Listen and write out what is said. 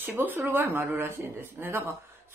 死亡する場合もあるらしいんですね。だから、